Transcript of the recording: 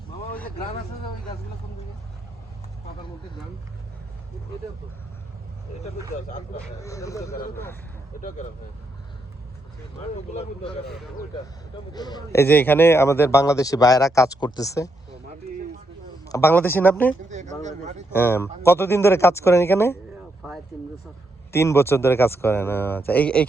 মামা, ওই যে গ্রান আছে যে, ওই গাছগুলো কোন দিকে? পাতার মধ্যে গ্রান। এটা তো এটা কিন্তু আছে আত্মা, হ্যাঁ, এটা গ্রাম, এটা গ্রাম, হ্যাঁ। ওগুলোর মধ্যে গ্রাম, ওইটা, এটার মধ্যে। এই যে এখানে আমাদের বাংলাদেশি ভাইয়েরা কাজ করতেছে। বাংলাদেশি না আপনি? হ্যাঁ। কতদিন ধরে কাজ করেন এখানে? প্রায় 3 বছর। 3 বছর ধরে কাজ করেন। আচ্ছা, এই।